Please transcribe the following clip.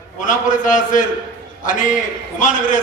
कोल्हापुरी चाळ असेल आणि उमानगरी.